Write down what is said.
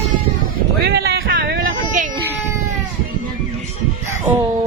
ไม่เป็นไรค่ะ ไม่เป็นไรคนเก่ง โอ้